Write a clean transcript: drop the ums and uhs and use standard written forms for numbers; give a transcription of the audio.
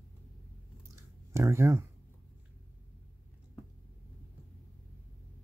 There we go.